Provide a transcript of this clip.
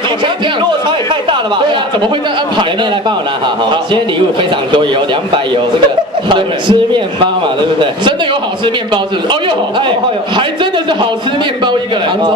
你奖品落差也太大了吧？对啊，怎么会这样安排呢？来帮我拿，好好。今天礼物非常多，有200，有这个好吃面包嘛，对不对？真的有好吃面包是不是？哦呦，哎呦，还真的是好吃面包一个人。